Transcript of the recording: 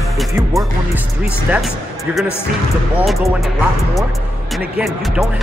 If you work on these three steps, you're gonna see the ball go in a lot more. And again, you don't have